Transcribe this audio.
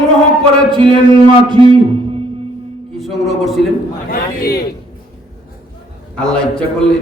সংগ্রহ করেছিলেন মাটি। কি সংগ্রহ করছিলেন? আল্লাহ ইচ্ছা করলে।